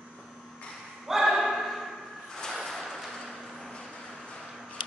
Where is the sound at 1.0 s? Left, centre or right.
Centre.